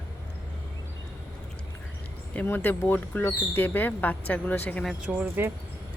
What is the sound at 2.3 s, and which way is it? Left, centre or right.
Speech, left.